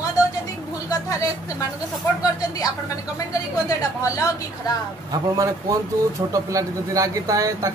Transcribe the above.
ଦଉଛନ୍ତି, ଭୁଲ କଥାରେ ସେମାନଙ୍କୁ ସପୋର୍ଟ କରୁଛନ୍ତି। ଆପଣମାନେ କମେଣ୍ଟ କରି କୁହନ୍ତୁ ଏଇଟା ଭଲ କି ଖରାପ। ଆପଣମାନେ କୁହନ୍ତୁ, ଛୋଟ ପିଲାଟି ଯଦି ରାଗିଥାଏ।